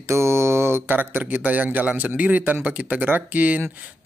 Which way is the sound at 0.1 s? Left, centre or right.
Right.